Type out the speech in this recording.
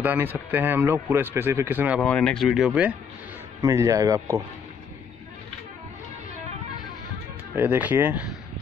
बता नहीं सकते हैं हम लोग, पूरा स्पेसिफिकेशन आप हमारे नेक्स्ट वीडियो पे मिल जाएगा आपको। ये देखिए।